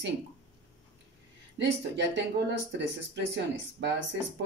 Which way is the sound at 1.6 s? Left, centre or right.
Right.